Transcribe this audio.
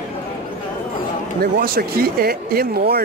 O negócio aqui é enorme.